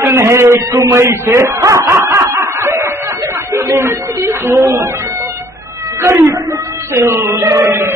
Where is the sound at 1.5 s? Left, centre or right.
Right.